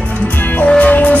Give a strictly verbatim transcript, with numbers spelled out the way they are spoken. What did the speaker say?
Oh.